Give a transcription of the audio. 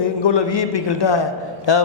இங்கே உள்ள விஐபிக்கள்கிட்ட ஏதாவது.